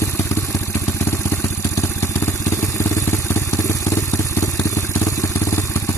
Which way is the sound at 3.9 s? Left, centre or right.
Left.